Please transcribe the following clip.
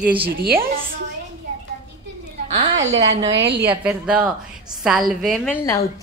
Llegiries? Ah, el de la Noelia, perdó. Salvem el Nautilus.